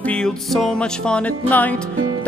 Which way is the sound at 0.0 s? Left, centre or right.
Centre.